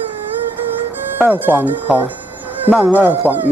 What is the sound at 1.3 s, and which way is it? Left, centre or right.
Speech, right.